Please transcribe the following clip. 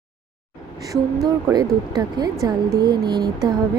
সুন্দর করে দুধটাকে জাল দিয়ে নিয়ে নিতে হবে।